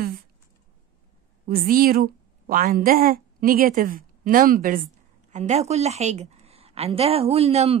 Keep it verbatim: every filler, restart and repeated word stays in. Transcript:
و zero، وعندها negative numbers، عندها كل حاجة، عندها whole number.